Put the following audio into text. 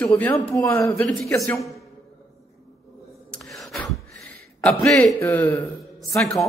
Tu reviens pour vérification. Après 5 ans,